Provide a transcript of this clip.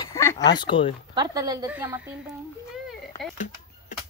Asco. Pártale el de tía Matilde.